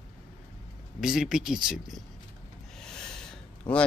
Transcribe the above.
Без репетиции, блядь. Ладно.